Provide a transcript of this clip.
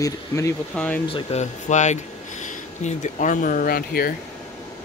Medieval times, like the flag. You have the armor around here.